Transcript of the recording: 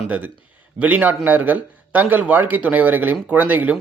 வந்தது. வெளிநாட்டினர்கள் தங்கள் வாழ்க்கை துணைவர்களையும் குழந்தைகளையும்.